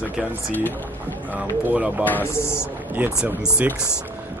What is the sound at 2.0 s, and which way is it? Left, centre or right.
Speech, left.